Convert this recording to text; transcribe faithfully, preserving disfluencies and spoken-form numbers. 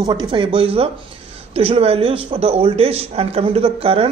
forty-five above is the threshold values for the voltage. And coming to the current.